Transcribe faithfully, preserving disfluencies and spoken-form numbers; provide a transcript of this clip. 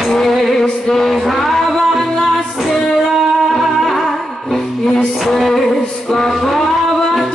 Pies dejaban la estela y se escapaba.